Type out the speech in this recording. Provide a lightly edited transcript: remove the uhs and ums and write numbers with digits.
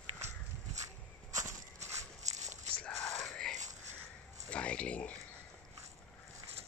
Upsla. Feigling.